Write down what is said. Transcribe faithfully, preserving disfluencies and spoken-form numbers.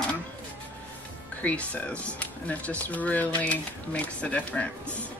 Creases, and it just really makes a difference.